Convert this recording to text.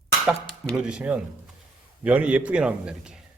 딱 눌러주시면 면이 예쁘게 나옵니다. 이렇게.